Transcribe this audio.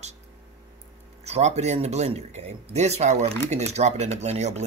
Drop it in the blender, okay? This, however, you can just drop it in the blender. You'll blend.